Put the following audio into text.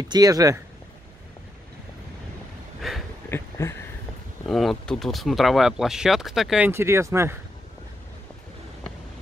Те же. Вот тут вот смотровая площадка такая интересная.